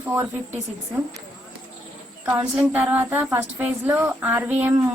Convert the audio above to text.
456. Counselling తర్వాత first ఫేజ్లో RVM.